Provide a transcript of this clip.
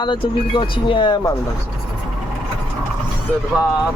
Ale tu wilgoci nie ma. No. Te dwa.